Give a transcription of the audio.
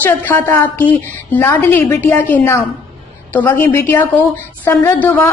बचत खाता आपकी लाडली बिटिया के नाम, तो वहीं बिटिया को समृद्ध व